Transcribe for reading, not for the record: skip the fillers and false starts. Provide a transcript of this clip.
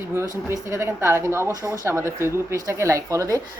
ভুয়া fashion page থেকে দেখেন, তারা কিন্তু অবশ্যই অবশ্যই আমাদের ফেসবুক পেজটাকে লাইক ফলো দিয়ে।